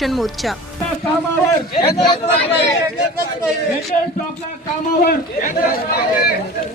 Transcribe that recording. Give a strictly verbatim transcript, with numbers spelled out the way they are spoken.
मोर्चा. कामावर, स्टॉफला कामावर.